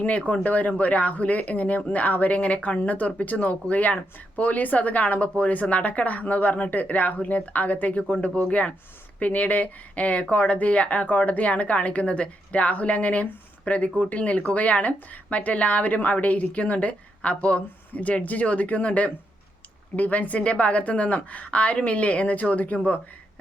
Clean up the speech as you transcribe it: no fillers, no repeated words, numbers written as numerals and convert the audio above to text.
കൊണ്ടുവരുമ്പോൾ രാഹുൽ ഇങ്ങനെ അവരെങ്ങനെ കണ്ണ് തുറപ്പിച്ച് നോക്കുകയാണ്. പോലീസ് അത് കാണുമ്പോൾ പോലീസ് നടക്കട എന്ന് പറഞ്ഞിട്ട് രാഹുലിനെ അകത്തേക്ക് കൊണ്ടുപോവുകയാണ്. പിന്നീട് കോടതിയാണ് കാണിക്കുന്നത്. രാഹുൽ അങ്ങനെ പ്രതിക്കൂട്ടിൽ നിൽക്കുകയാണ്. മറ്റെല്ലാവരും അവിടെ ഇരിക്കുന്നുണ്ട്. അപ്പോൾ ജഡ്ജി ചോദിക്കുന്നുണ്ട്, ഡിഫൻസിന്റെ ഭാഗത്തു നിന്നും ആരുമില്ലേ എന്ന് ചോദിക്കുമ്പോൾ